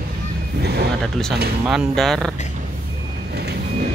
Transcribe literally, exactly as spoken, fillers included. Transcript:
Ada tulisan Mandar.